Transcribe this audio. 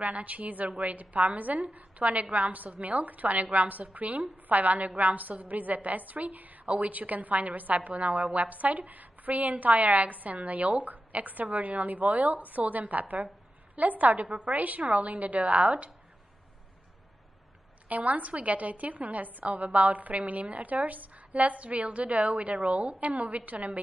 Grana cheese or grated parmesan, 200 grams of milk, 200 grams of cream, 500 grams of brisée pastry, of which you can find the recipe on our website, 3 entire eggs and a yolk, extra virgin olive oil, salt and pepper. Let's start the preparation rolling the dough out. And once we get a thickness of about 3 millimeters, let's drill the dough with a roll and move it on a